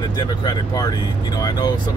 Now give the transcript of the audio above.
The Democratic Party. You know, I know some